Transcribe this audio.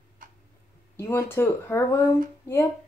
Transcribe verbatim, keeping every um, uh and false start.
You went to her room? Yep.